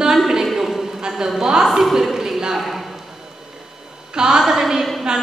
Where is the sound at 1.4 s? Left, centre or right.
Right.